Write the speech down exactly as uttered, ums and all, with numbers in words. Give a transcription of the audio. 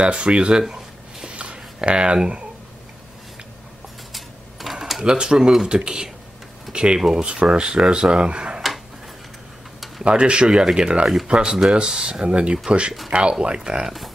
That frees it. And let's remove the cables first. There's a, I'll just show you how to get it out. You press this and then you push out like that.